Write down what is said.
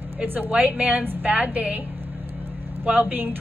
It's a white man's bad day while being